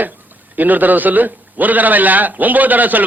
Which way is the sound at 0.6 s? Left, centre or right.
Right.